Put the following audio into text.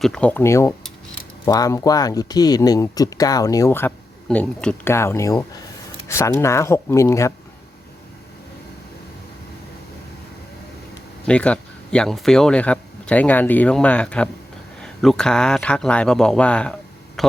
6.6 นิ้ว ความกว้างอยู่ที่ 1.9 นิ้วครับ 1.9 นิ้ว สันหนา 6 มิลครับ นี่ก็อย่างเฟี้ยวเลยครับ ใช้งานดีมากๆครับ ลูกค้าทักไลน์มาบอกว่า